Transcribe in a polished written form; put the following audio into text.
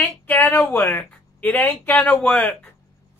Ain't gonna work. It ain't gonna work.